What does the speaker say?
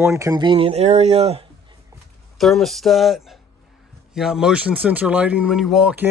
One convenient area, thermostat. You got motion sensor lighting when you walk